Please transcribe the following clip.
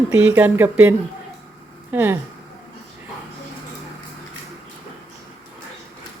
ตีกันก็เป็น